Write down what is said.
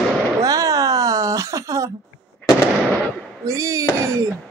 Waouh! Oui.